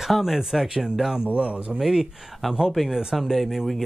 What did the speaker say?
Comment section down below. So maybe I'm hoping that someday maybe we can get